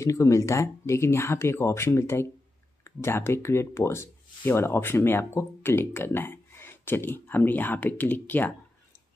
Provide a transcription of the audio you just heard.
देखने को मिलता है, लेकिन यहाँ पे एक ऑप्शन मिलता है जहाँ पे क्रिएट पोस्ट, ये वाला ऑप्शन में आपको क्लिक करना है। चलिए हमने यहाँ पे क्लिक किया।